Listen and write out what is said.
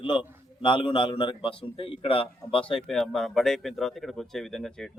4, 4:30కు bus ఉంటే ఇక్కడ bus అయిపోయి మన బడి అయిపోయిన తర్వాత ఇక్కడికి వచ్చే విధంగా చేయడం.